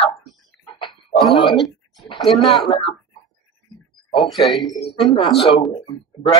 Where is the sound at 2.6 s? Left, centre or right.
Centre.